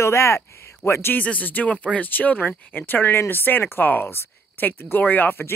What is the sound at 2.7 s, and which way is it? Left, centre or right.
Speech, left.